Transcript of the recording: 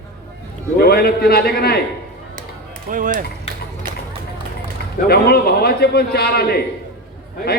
दिवाळीला तीन आले का नाही? होय होय. त्यामुळे भावाचे पण चार आले. आहे.